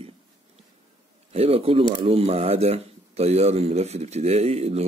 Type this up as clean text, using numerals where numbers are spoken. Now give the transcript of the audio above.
هيبقى كله معلوم ما عدا تيار الملف الابتدائي اللي.